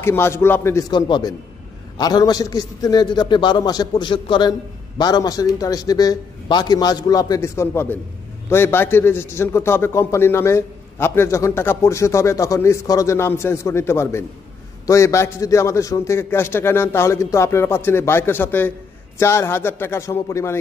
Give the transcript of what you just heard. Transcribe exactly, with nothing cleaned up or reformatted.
মাসগুলো আপনি ডিসকাউন্ট পাবেন। আঠারো মাসের কিস্তিতে নিয়ে যদি আপনি বারো মাসে পরিশোধ করেন, বারো মাসের ইন্টারেস্ট নেবে, বাকি মাসগুলো আপনি ডিসকাউন্ট পাবেন। তো এই বাইকটি রেজিস্ট্রেশন করতে হবে কোম্পানির নামে। আপনার যখন টাকা পরিশোধ হবে তখন নিজ খরচে নাম চেঞ্জ করে নিতে পারবেন। তো এই বাইকটি যদি আমাদের শোরুম থেকে ক্যাশ টাকা নেন তাহলে কিন্তু আপনারা পাচ্ছেন এই বাইকের সাথে চার হাজার টাকার সমপরিমাণে।